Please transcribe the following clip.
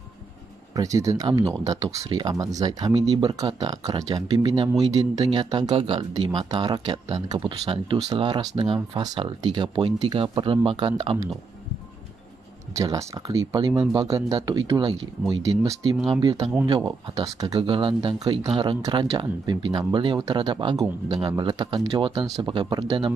Presiden UMNO Datuk Seri Ahmad Zahid Hamidi berkata kerajaan pimpinan Muhyiddin ternyata gagal di mata rakyat dan keputusan itu selaras dengan fasal 3.3 Perlembagaan UMNO. Jelas Ahli Parlimen Bagan Datuk itu lagi, Muhyiddin mesti mengambil tanggungjawab atas kegagalan dan keingkaran kerajaan pimpinan beliau terhadap Agong dengan meletakkan jawatan sebagai Perdana.